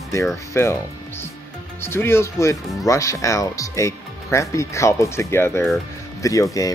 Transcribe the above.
their films. Studios would rush out a crappy cobbled together video game.